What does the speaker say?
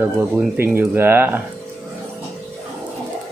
Gue gunting juga.